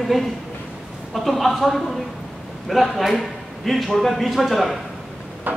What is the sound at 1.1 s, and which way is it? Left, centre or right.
A man's voice, centre.